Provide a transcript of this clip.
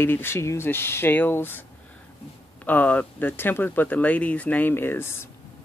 She uses shells, the templates, but the lady's name is